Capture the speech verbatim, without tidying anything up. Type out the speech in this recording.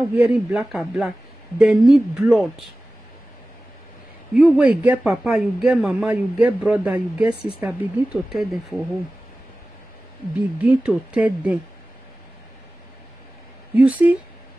Wearing black and black, they need blood. You wey get papa, you get mama, you get brother, you get sister, begin to tell them for home. Begin to tell them. You see.